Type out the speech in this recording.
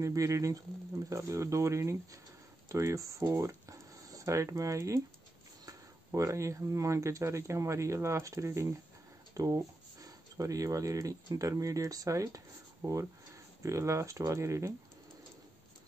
भी रीडिंग्स, मिसाल के दो रीडिंग, तो ये 4 साइट में आएगी और ये हम मान के जा रहे हैं कि हमारी ये लास्ट रीडिंग है, तो सॉरी ये वाली reading intermediate site और जो ये लास्ट वाली रीडिंग।